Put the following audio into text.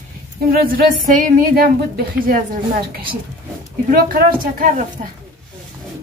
امروز روز سیوم عید هم بود، بخی از مر کشید. دیگه قرار چکر رفته.